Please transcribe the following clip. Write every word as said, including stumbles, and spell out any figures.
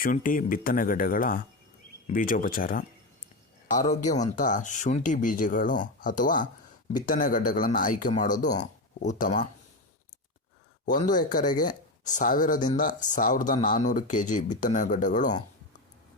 ಶುಂಠಿ ಬಿತ್ತನೆಗಡ್ಡೆಗಳ ಬೀಜೋಪಚಾರ. ಆರೋಗ್ಯವಂತ ಶುಂಠಿ ಬೀಜಗಳು ಅಥವಾ ಬಿತ್ತನೆಗಡ್ಡೆಗಳನ್ನು ಆಯ್ಕೆ ಮಾಡೋದು ಉತ್ತಮ. ಒಂದು ಎಕರೆಗೆ ಸಾವಿರದಿಂದ ಸಾವಿರದ ನಾನ್ನೂರು ಕೆ ಜಿ ಬಿತ್ತನೆಗಡ್ಡೆಗಳು.